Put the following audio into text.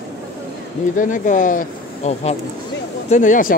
你的那个哦，怕真的要小。